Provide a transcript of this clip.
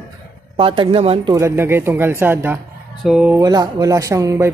Patag naman tulad na ganitong kalsada. So wala siyang.